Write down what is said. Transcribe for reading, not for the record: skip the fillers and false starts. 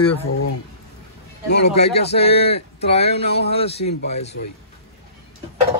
De fogón. No, lo que hay que hacer es traer una hoja de zinc para eso ahí.